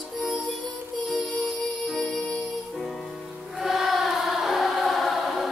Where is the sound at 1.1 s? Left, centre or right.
Left.